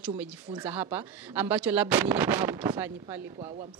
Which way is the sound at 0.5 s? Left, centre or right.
Right.